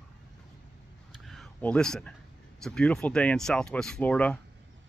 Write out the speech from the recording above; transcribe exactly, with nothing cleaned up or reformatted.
Well, listen, it's a beautiful day in Southwest Florida.